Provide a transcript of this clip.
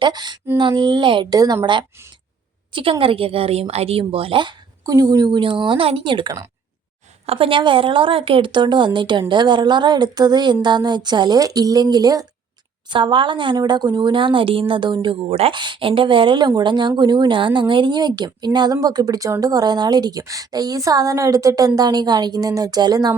നല്ലതായിട്ട് നമ്മുടെ ചിക്കൻ കറിക്കൊക്കെ അരിയും പോലെ കുനു കുനു കുനാന്ന് അരിഞ്ഞെടുക്കണം. അപ്പം ഞാൻ വിരലുറയൊക്കെ എടുത്തുകൊണ്ട് വന്നിട്ടുണ്ട്. വിരലുറ എടുത്തത് എന്താണെന്ന് വെച്ചാൽ, ഇല്ലെങ്കിൽ സവാള ഞാനിവിടെ കുനുകുനാന്ന് അരിയുന്നതിന്റെ കൂടെ എന്റെ വിരലും കൂടെ ഞാൻ കുനുകുനാന്ന് അങ്ങ് അരിഞ്ഞ് വെക്കും. പിന്നെ അതും പൊക്കി പിടിച്ചുകൊണ്ട് കുറേ നാളിരിക്കും. ഈ സാധനം എടുത്തിട്ട് എന്താണ് ഈ കാണിക്കുന്നതെന്ന് വെച്ചാൽ,